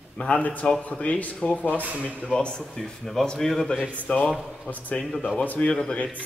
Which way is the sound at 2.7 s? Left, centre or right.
Centre.